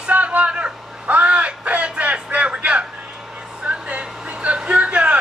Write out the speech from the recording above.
Sidewinder. All right, fantastic. There we go. It's Sundance, pick up your gun.